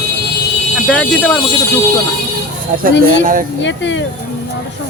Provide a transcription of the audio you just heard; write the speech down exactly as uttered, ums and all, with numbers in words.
Bag দিতে পারবো কিন্তু ঢুকতো না। আচ্ছা, দেন আরেকটা। ইয়েতে।